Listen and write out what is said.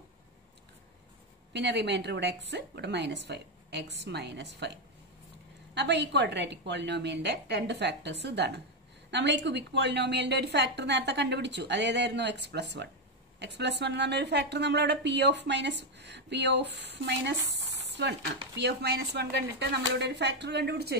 പിന്നെ റിമൈൻഡർ ഇവിടെ എക്സ്, ഇവിടെ -5, x minus 5. അപ്പോൾ ഈ ക്വാഡ്രാറ്റിക് പോളിനോമിയലിന്റെ രണ്ട് ഫാക്ടേഴ്സ് ഇതാണ്. നമ്മൾ ഈ ക്യൂബിക് പോളിനോമിയലിന്റെ ഒരു ഫാക്ടർ നേരത്തെ കണ്ടുപിടിച്ചു. അതേതായിരുന്നു? X plus 1. X plus 1 എന്ന് പറഞ്ഞൊരു ഫാക്ടർ നമ്മളവിടെ p of -1, p of -1 കണ്ടിട്ട് നമ്മളിവിടെ ഒരു ഫാക്ടർ കണ്ടുപിടിച്ചു.